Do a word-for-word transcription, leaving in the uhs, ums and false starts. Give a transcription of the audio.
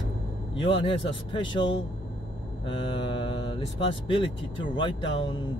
Johan has a special uh, responsibility to write down.